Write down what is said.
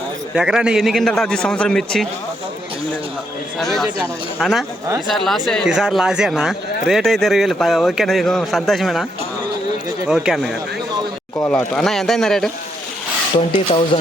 ఎకరానికి ఎన్ని క్వింటాలు రావచ్చు ఈ సంవత్సరం మిర్చి అన్నా? ఈసారి లాసేనా? రేట్ అయితే 20,000. ఓకేనా మీకు? సంతోషమేనా? ఓకే అన్నగారు. కోలాటు అన్న, ఎంత అయిందా రేటు? 20,000.